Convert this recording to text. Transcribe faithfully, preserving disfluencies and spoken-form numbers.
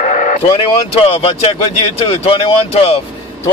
twenty-one twelve. I check with you too. twenty-one twelve.